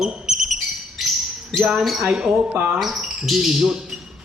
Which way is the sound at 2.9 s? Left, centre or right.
Centre.